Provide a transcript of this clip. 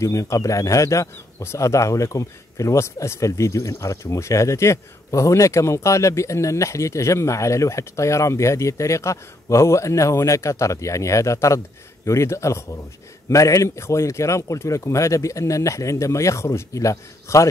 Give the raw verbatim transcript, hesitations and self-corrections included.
من قبل عن هذا، وسأضعه لكم في الوصف أسفل الفيديو إن أردتم مشاهدته. وهناك من قال بأن النحل يتجمع على لوحة الطيران بهذه الطريقة، وهو أنه هناك طرد، يعني هذا طرد يريد الخروج. مع العلم إخواني الكرام قلت لكم هذا بأن النحل عندما يخرج إلى خارج.